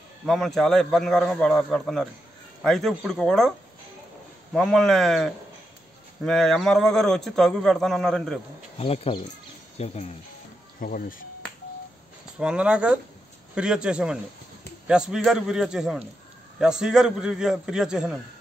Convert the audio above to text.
మమ్మల్ని చాలా ఇబ్బందికరంగా పెడుతున్నారు. అయితే ఇప్పుడు కూడా మమ్మల్ని ఎంఆర్ఓ గారు వచ్చి తగ్గు పెడతానన్నారండి రేపు. అలా కాదు చెప్తాను ఒక నిమిషం. స్పందనకు ఫిర్యాదు చేసామండి, ఎస్పీ గారికి ఫిర్యాదు చేసామండి, ఎస్సీ గారికి ఫిర్యాదు చేశానండి.